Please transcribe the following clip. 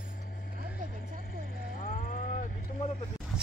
아, 근데 괜찮고 이거. 아, 밑동 맞았다.